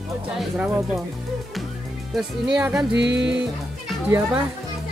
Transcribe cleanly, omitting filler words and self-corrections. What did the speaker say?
Wis ora apa-apa. Terus ini akan di apa?